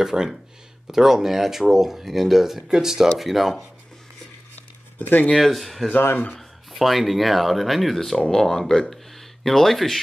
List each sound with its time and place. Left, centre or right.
0.0 s speech: centre
4.9 s speech: left
5.3 s speech: centre
8.9 s a sound: centre